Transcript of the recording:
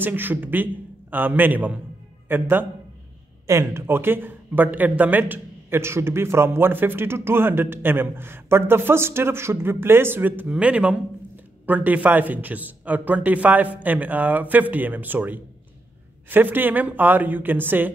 Should be minimum at the end, okay, but at the mid it should be from 150 to 200 mm. But the first stirrup should be placed with minimum 25 inches, 25 mm, 50 mm, sorry, 50 mm, or you can say.